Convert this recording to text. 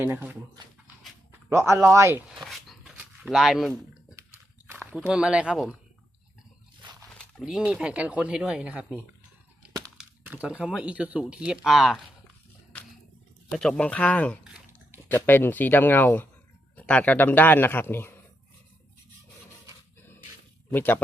นะครับผม ล้ออลอย ลายมัน กูทนมาเลยครับผม นี่มีแผ่นกันคนให้ด้วยนะครับนี่ ส่วนคำว่า Isuzu TFR กระจกบางข้าง จะเป็นสีดำเงา ตัดกับดำด้านนะครับนี่ มือจับ